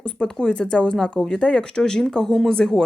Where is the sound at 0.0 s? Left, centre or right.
Centre.